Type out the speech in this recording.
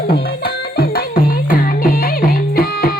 நானே நானே நன்னா.